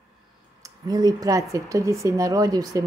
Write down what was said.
Милый працик, то десь і народився.